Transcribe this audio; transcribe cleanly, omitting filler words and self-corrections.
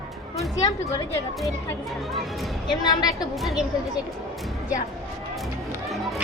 কোন সিয়াম, তুই ঘরে জায়গা, তুই এটা থাকিস না। এমনি আমরা একটা ভূতের গেম খেলতে চাইতেছি, যা।